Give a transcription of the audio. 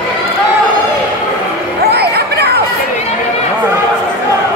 All right, up and out.